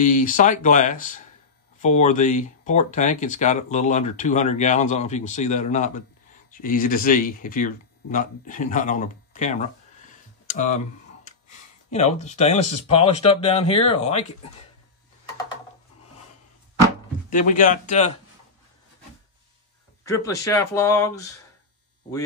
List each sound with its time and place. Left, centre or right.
0.0 s speech: centre
11.9 s speech: centre
17.3 s speech: centre
20.1 s speech: centre